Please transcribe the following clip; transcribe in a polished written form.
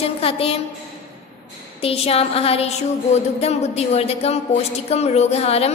खाते हैं। तेषाम् आहारेषु गोदुग्धं बुद्धिवर्धकं पौष्टिकं रोगहारं।